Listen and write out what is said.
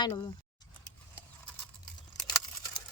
নমো।